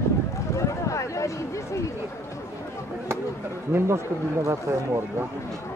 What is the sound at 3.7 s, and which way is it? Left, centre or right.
Speech, right.